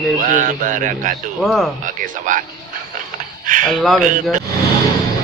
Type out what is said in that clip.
Wabarakatuh. Wow. Oke sobat. I love it, guys.